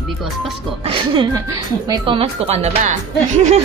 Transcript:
Because Pasko. May pamasko ka na ba?